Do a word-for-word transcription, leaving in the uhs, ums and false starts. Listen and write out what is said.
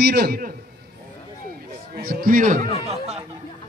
Squirrel. Squirrel.